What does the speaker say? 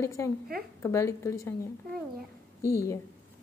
Sayang. Hah? Kebalik tulisannya. Oh iya. Iya.